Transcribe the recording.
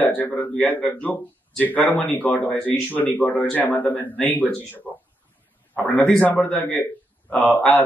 છે, પરંતુ યાદ રાખજો, જે કર્મની કોર્ટ હોય છે, ઈશ્વરની કોર્ટ હોય છે, એમાં તમે નહીં બચી શકો. આપણે નથી સાંભળતા કે આ